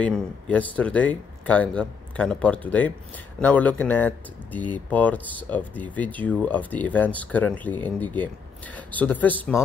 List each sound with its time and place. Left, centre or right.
0.0 s speech: centre